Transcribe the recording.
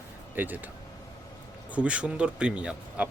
এই যেটা খুবই সুন্দর প্রিমিয়াম।